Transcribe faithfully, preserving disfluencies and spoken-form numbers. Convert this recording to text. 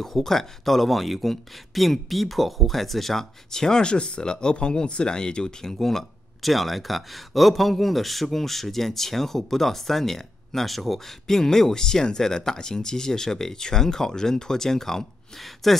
胡亥到了望夷宫，并逼迫胡亥自杀。秦二世死了，阿房宫自然也就停工了。这样来看，阿房宫的施工时间前后不到三年。那时候并没有现在的大型机械设备，全靠人拖肩扛。在。